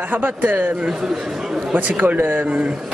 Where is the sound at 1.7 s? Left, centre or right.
Right.